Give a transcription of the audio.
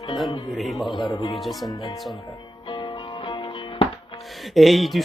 Anam, yüreğim ağlar bu gece senden sonra. Ey.